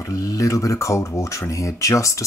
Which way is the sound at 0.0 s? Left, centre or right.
Left.